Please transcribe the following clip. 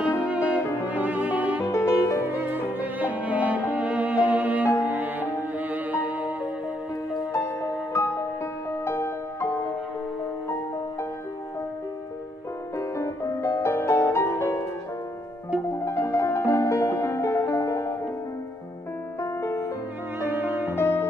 (no speech)